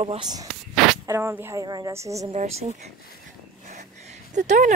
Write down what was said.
Boss. I don't want to be hiding around us. This is embarrassing. The door.